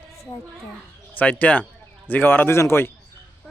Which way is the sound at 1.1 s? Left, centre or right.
Centre.